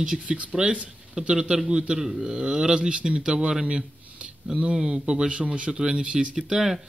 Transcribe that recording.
Fix Price, который торгует различными товарами. Ну, по большому счету, они все из Китая.